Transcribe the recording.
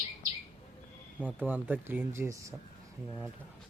మొత్తం అంతా క్లీన్ చేస్తాం అన్నమాట.